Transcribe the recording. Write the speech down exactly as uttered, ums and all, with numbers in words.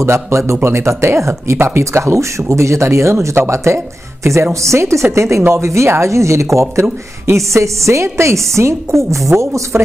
Da, do planeta Terra e Papito Carluxo, o vegetariano de Taubaté, fizeram cento e setenta e nove viagens de helicóptero e sessenta e cinco voos